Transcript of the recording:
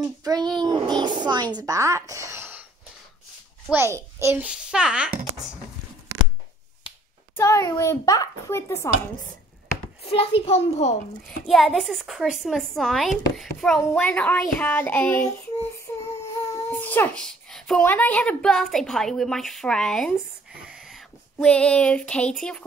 Bringing these signs back. Wait, in fact, so we're back with the signs. Fluffy pom pom. Yeah, this is Christmas sign from when I had a... Shush! From when I had a birthday party with my friends, with Katie, of course.